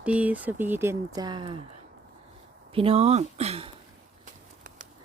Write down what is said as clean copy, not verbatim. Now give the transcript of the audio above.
ดีสวีเดนจ้า พี่น้อง